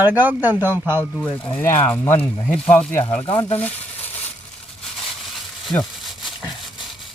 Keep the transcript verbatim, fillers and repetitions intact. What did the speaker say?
હળગાવો કે તને તો આમ ફાવતું હોય તો. અલ્યા, મન નહીં ફાવતી, હળગાવો ને તમે. લ્યો.